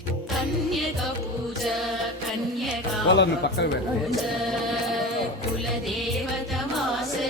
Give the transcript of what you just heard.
కన్యక పూజ కన్యకా పక్కకు పెట్టండి. కులదేవత.